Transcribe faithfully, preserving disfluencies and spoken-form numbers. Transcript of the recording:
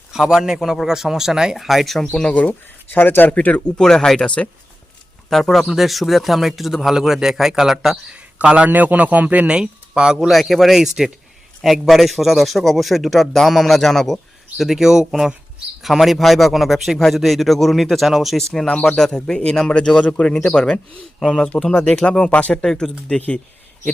খাবার নিয়ে কোনো প্রকার সমস্যা নাই। হাইট সম্পূর্ণ গরু, সাড়ে চার ফিটের উপরে হাইট আছে। তারপর আপনাদের সুবিধার্থে আমরা একটু যদি ভালো করে দেখাই কালারটা, কালার নিয়েও কোনো কমপ্লেন নেই। পাগুলো একেবারে স্ট্রেট, একবারে সোজা। দর্শক, অবশ্যই দুটার দাম আমরা জানাবো। যদি কেউ কোনো খামারি ভাই বা কোনো ব্যবসায়িক ভাই যদি এই দুটো গরু নিতে চান, অবশ্যই স্ক্রিনে নাম্বার দেওয়া থাকবে, এই নাম্বারে যোগাযোগ করে নিতে পারবেন। আমরা প্রথমটা দেখলাম এবং পাশেরটা একটু যদি দেখি।